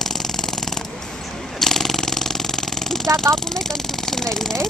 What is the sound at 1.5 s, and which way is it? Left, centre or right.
Jackhammer, centre.